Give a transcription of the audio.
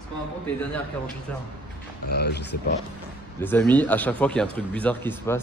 Est-ce qu'on raconte les dernières 48 heures? Je sais pas. Les amis, à chaque fois qu'il y a un truc bizarre qui se passe,